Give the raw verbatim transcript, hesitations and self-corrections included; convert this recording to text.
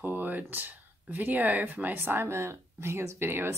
Record video for my assignment because video is